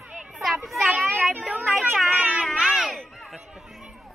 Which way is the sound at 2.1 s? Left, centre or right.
Right.